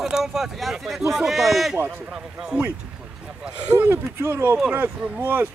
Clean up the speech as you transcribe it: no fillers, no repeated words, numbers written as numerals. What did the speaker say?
Cum să o dai în față? Cui? Pune piciorul, oprai frumos.